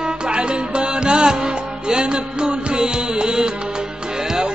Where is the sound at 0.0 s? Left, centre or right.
Right.